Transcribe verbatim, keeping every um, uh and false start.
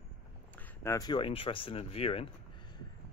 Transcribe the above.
Now, if you are interested in viewing,